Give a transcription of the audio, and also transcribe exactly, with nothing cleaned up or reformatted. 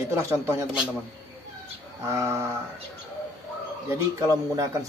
Itulah contohnya teman-teman. Uh, jadi kalau menggunakan